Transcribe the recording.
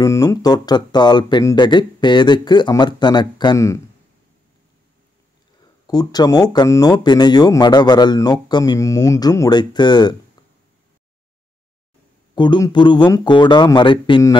ழுண்ணும் தோற்றத்தால் பெண்டகைப் பேதைக்கு அமர்த்தன கண். கூற்றமோ கண்ணோ பிணையோ மடவரல் நோக்கம் இம்மூன்றும் உடைத்து. கொடும்புருவம் கோடா மறைப்பின்.